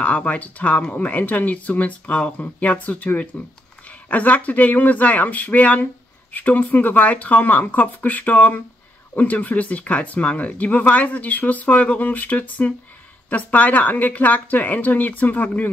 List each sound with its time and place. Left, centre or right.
0.0 s speech: left